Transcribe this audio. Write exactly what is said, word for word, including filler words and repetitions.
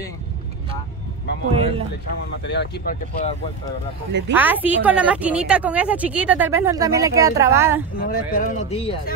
Vamos a ver si le echamos el material aquí para que pueda dar vuelta, de verdad. Ah, sí, con la maquinita, con esa chiquita, tal vez no también le queda trabada. Mejor esperar unos días.